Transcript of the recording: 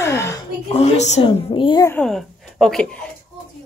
Awesome. Yeah. Okay.